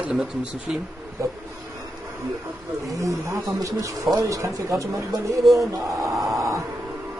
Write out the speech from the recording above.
Limit, wir müssen fliehen. Ja. Ey, laber mich nicht voll, ich kämpfe hier gerade um mein Überleben. Ah.